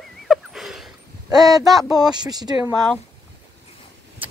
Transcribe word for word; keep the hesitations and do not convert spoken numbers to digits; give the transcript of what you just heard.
Uh, that bush, which is doing well.